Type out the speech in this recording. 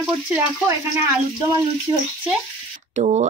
করছি দেখো, এখানে আলুর দম আর লুচি হচ্ছে। তো।